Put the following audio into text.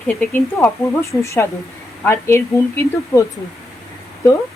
খেতে কিন্তু অপূর্ব সুস্বাদু, আর এর গুণ কিন্তু প্রচুর। তো।